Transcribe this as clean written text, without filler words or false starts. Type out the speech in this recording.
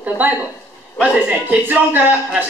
The Bible. まずですね、結論から話し